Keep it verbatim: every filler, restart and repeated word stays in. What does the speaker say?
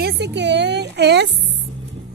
Dice que es.